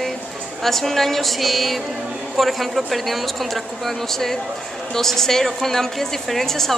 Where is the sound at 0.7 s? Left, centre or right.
Centre.